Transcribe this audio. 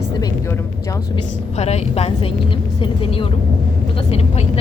Bekliyorum. Cansu, biz para, ben zenginim. Seni deniyorum. Bu da senin payın.